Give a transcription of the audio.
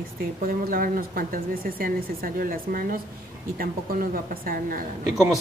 Podemos lavarnos cuantas veces sea necesario las manos y tampoco nos va a pasar nada, ¿no? ¿Y cómo